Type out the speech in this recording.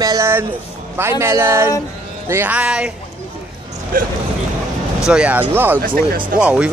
Melon. Bye, Melon. Say hi. So yeah, a lot of good. Wow, we.